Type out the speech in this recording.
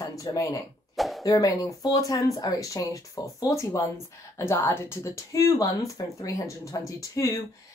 Tens remaining. The remaining 4 tens are exchanged for 40 ones and are added to the 2 ones from 322.